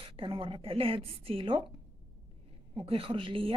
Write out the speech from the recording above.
كنورك على هاد ستيلو وكيخرج ليا.